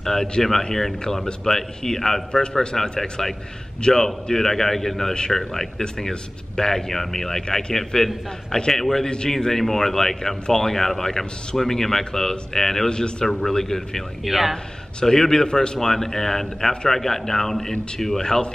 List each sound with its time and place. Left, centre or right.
0.0 s a man's voice: centre
14.2 s speech: centre
15.0 s a man's voice: centre